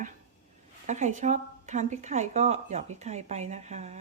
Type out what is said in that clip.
ถ้าใครชอบทานพริกไทยก็หยอดพริกไทยไปนะคะ